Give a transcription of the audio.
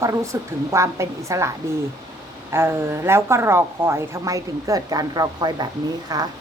ก็รู้สึกถึงความเป็นอิสระดี เออแล้วก็รอคอยทำไมถึงเกิดการรอคอยแบบนี้คะ?